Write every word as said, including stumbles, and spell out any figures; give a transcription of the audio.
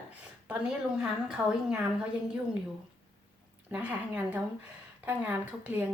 ตอนนี้ลุงฮันเขางานเขายังยุ่งอยู่ นะคะ งานเขาถ้างานเขาเคลียร์